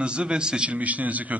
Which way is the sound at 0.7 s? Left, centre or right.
Right.